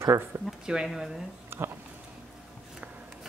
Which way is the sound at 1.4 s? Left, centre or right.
Right.